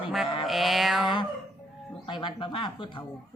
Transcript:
มัดแอว ไปวัดมาว่าผู้เฒ่า